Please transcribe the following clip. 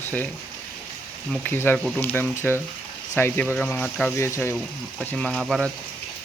છે. મુખ્ય સાર કુટુંબ પ્રેમ છે. સાહિત્ય પ્રકાર મહાકાવ્ય છે એવું. પછી મહાભારત.